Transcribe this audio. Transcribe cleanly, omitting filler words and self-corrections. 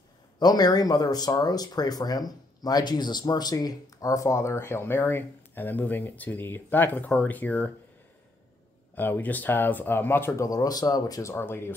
O Mary, Mother of Sorrows, pray for him. My Jesus, mercy. Our Father, Hail Mary. And then moving to the back of the card here, we just have Mater Dolorosa, which is Our Lady of